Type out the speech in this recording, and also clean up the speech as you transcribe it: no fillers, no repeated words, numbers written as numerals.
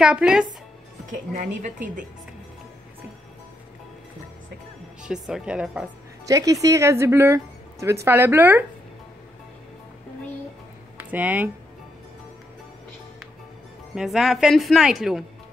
En plus? OK, Nanny va t'aider. Je suis sûre qu'elle va faire ça. Check ici, il reste du bleu. Tu veux-tu faire le bleu? Oui. Tiens. Mais en, fais une fenêtre, Lou.